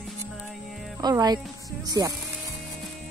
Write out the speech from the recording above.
Alright, siap.